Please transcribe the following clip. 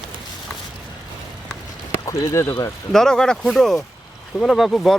খুলে দে তো কয়েকটা। ধরো কটা খুঁটো তোমরা বাপু বড়।